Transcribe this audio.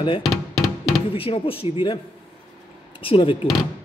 il più vicino possibile sulla vettura.